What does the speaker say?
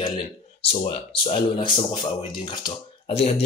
Yaalin. So waa su-aal wanaagsan qof aa weydiin karto adiga haddii.